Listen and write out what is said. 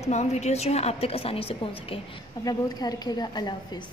तमाम वीडियोस जो हैं आप तक आसानी से पहुंच सकें। अपना बहुत ख्याल रखिएगा। अल्लाह हाफिज़।